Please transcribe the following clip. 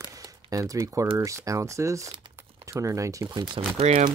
and 3/4 ounces, 219.7 grams.